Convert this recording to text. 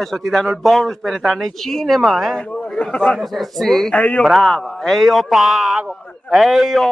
Adesso ti danno il bonus per entrare nei cinema, eh? Sì. E io Brava, e io pago, e io.